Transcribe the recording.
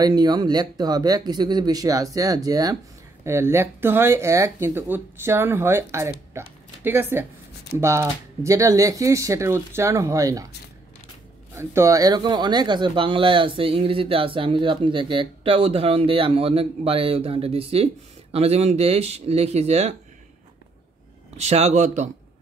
নিয়ম লিখতে হবে। কিছু কিছু বিষয় আছে যে লিখতে হয় এক, কিন্তু উচ্চারণ হয় আরেকটা, ঠিক আছে? বা যেটা লেখি সেটার উচ্চারণ হয় না। তো এরকম অনেক আছে, বাংলায় আছে, ইংরেজিতে আছে। আমি যদি আপনাদেরকে একটা উদাহরণ দিই, আমি অনেকবার এই উদাহরণটা দিচ্ছি। আমরা যেমন দেশ লিখি যে স্বাগতম।